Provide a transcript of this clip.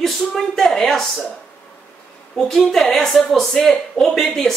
Isso não interessa. O que interessa é você obedecer.